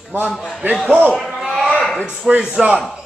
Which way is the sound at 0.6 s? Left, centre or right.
Right.